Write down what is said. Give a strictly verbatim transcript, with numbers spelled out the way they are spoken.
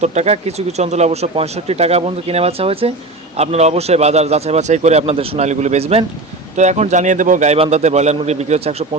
টাকা, কিছু কিছু অঞ্চলে অবশ্য পঁয়ষট্টি টাকা পর্যন্ত কিনে বেচা হয়েছে। আপনারা অবশ্যই বাজার যাচাই বাছাই করে আপনাদের সোনালিগুলো বেচবেন। তো এখন জানিয়ে দেবো গাইবান্ধাতে ব্রয়লার মুরগি বিক্রি হচ্ছে একশো।